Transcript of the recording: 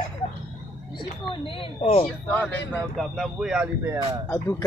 Chifonnen. Oh. Alèz nan Okap, n ap voye ale pè a. Antouka.